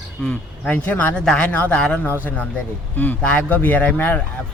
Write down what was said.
মাইনষে মানে দেহাই ন দে, আঁরে ন চিনন দেরি। তা এগ্গো বিয়ারাইমার।